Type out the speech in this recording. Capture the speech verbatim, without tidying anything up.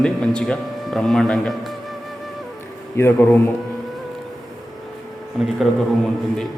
మంచిగా బ్రహ్మాండంగా. ఇది ఒక రూము. మనకి ఇక్కడ ఒక రూమ్ ఉంటుంది.